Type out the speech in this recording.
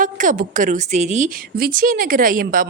ಹಕ್ಕ ಬುಕ್ಕರು ಸೇರಿ ವಿಜಯನಗರ ಎಂಬ.